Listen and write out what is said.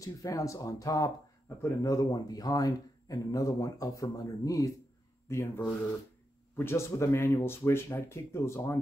Two fans on top, I put another one behind and another one up from underneath the inverter, with a manual switch, and I'd kick those on.